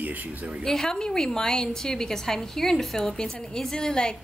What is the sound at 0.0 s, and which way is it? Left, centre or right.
Speech, right.